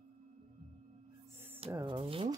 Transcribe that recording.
So.